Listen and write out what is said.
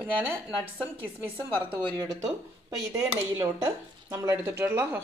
ഞാൻ നട്ട്സും കിസ്മിസും വറുത്ത് കോരിയെടുത്തു. അപ്പോൾ ഇതേ നെയ്യിലോട്ട് നമ്മളെടുത്തിട്ടുള്ള